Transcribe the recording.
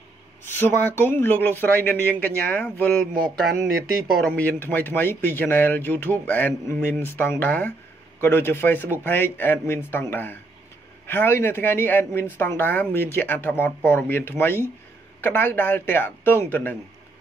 ស្វាគមន៍លោកលោកស្រីអ្នកនាងកញ្ញាវិលមកកាន់នាទីព័ត៌មានថ្មីថ្មីពី Channel YouTube Admin Standard ក៏ដូចជា Facebook Page Admin Standard។ ហើយនៅថ្ងៃនេះ Admin Standard មានជាអត្ថបទព័ត៌មានថ្មីក្តៅដែលតាក់ទងទៅនឹង